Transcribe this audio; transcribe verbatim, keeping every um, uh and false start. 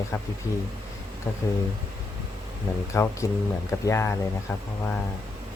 ครับพี่ๆก็คือ เหมือนเขากินเหมือนกับหญ้าเลยนะครับ เพราะว่า